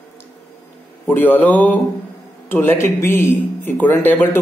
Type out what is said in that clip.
Would you allow to let it be? You couldn't able to.